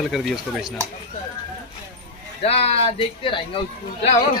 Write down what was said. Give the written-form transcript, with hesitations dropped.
कर दिया उसको बेचना। जा देखते रहेंगे उसको, जाओ।